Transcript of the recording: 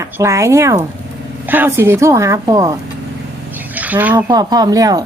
หลายแนว เขาก็สิได้โทรหาพ่อ เอาพ่อพร้อมแล้ว